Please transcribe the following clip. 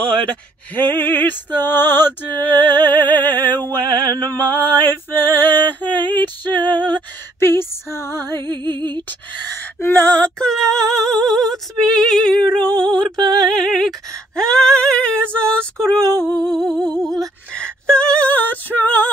Haste the day when my fate shall be sight. The clouds be rolled back as a scroll. The